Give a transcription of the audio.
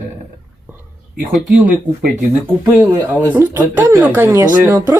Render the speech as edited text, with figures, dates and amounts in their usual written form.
І хотіли купити, і не купили, але Ну, тут темно, опять же, звісно.